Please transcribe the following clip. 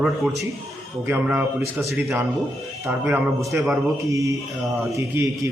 করছি, ওকে আমরা পুলিশ কাস্টাডিতে আনবো, তারপরে আমরা বুঝতে পারবো কি কি কি।